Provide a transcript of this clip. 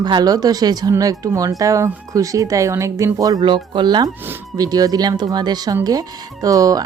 ভালো, তো সেই জন্য একটু মনটা খুশি, তাই অনেক দিন পর ব্লগ করলাম, ভিডিও দিলাম তোমাদের সঙ্গে। তো।